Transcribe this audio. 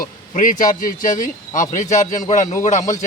Free charge ఇచ్చేది. ఆ free ఛార్జీని కూడా నువ్వు కూడా అమలు.